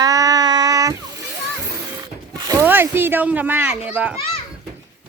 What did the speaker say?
โอ้ย สีดงก็มาเนี่ยบ่